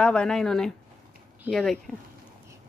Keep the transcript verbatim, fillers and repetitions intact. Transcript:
हुआ है ना इन्होंने, ये देखें।